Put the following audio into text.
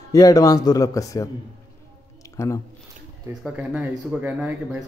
ये एडवांस दुर्लभ कश्यप है ना। तो इसका कहना है, यीशु का कहना है कि भैंस।